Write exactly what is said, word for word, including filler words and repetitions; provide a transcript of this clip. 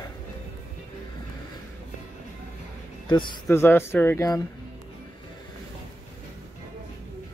This disaster again.